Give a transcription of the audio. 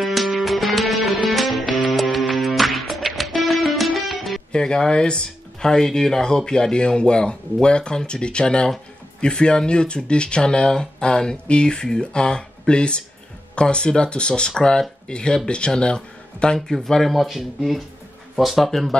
Hey guys, how you doing? I hope you are doing well. Welcome to the channel. If you are new to this channel, and if you are, please consider to subscribe. It helps the channel. Thank you very much indeed for stopping by.